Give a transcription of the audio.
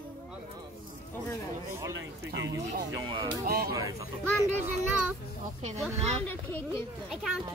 Mom, there's enough. Okay, that's enough. What kind of cake is this? I count.